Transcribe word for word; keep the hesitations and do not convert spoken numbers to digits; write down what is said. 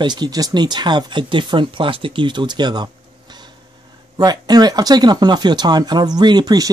Basically, you just need to have a different plastic used altogether. Right, anyway, I've taken up enough of your time, and I really appreciate